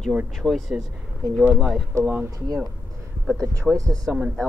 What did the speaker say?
Your choices in your life belong to you. But the choices someone else